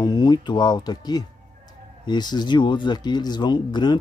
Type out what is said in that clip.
Muito alta aqui, esses diodos aqui eles vão